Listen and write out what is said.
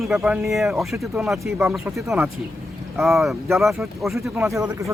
ব্যাপার নিয়ে অসচেতন আছি বা আমরা সচেতন আছি, যারা অসচেতন আছে তাদেরকে।